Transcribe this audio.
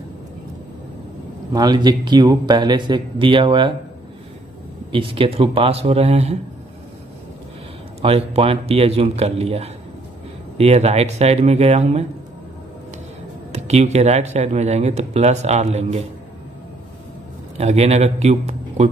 मान लीजिए Q पहले से दिया हुआ है, इसके थ्रू पास हो रहे हैं और एक point P assume कर लिया है। ये राइट साइड में गया हूँ मैं, तो Q के राइट साइड में जाएंगे तो प्लस are लेंगे। अगेन अगर Q कोई